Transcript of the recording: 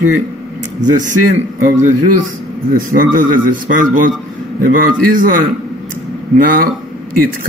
The sin of the Jews, the slander that the spies brought about Israel. Now it